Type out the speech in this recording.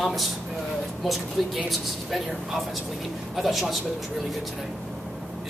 Thomas, most complete game since he's been here offensively. I thought Sean Smith was really good today.